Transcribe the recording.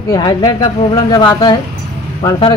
कि हेडलाइट का प्रॉब्लम जब आता है पल्सर।